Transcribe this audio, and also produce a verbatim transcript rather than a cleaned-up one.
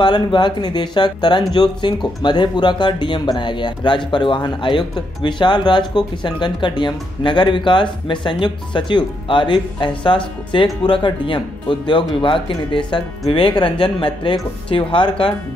पालन विभाग के निदेशक तरनजोत सिंह को मधेपुरा का डीएम बनाया गया है। राज्य परिवहन आयुक्त विशाल राज को किशनगंज का डीएम, नगर विकास में संयुक्त सचिव आरिफ एहसास को शेखपुरा का डीएम, उद्योग विभाग के निदेशक विवेक रंजन मैत्रेय को शिवहार का।